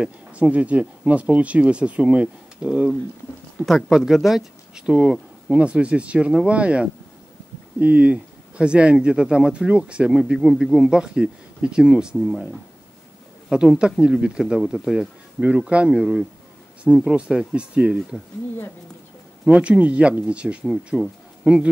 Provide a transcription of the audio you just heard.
Смотрите, у нас получилось все мы так подгадать, что у нас вот здесь черновая, и хозяин где-то там отвлекся, мы бегом-бегом бахи и кино снимаем. А то он так не любит, когда вот это я беру камеру, и с ним просто истерика. Не ябедничай. Ну а что не ябедничаешь, ну что? Он